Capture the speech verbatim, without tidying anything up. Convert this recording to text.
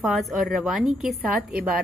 अल्फाज और रवानी के साथ इबारत।